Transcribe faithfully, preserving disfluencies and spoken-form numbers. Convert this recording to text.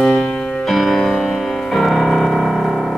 (no speech)